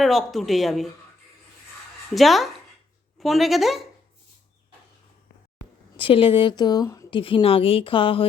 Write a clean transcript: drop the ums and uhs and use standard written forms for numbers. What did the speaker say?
রক্ত উঠে যাবে। যা, ফোন রেখে দে। ছেলেদের তো টিফিন আগেই খাওয়া হয়ে।